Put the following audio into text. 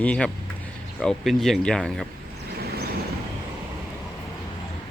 นี้ครับ เอาเป็นเยี่ยงอย่างครับ